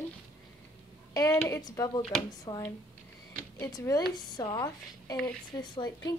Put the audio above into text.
And it's bubblegum slime. It's really soft and it's this light pink.